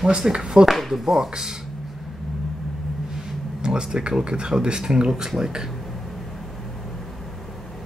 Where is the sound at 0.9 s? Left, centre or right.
Centre.